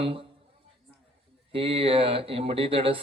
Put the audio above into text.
ही इमडी दडस.